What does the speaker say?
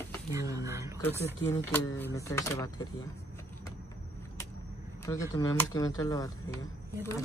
No, creo que tiene que meterse batería. Creo que tenemos que meter la batería.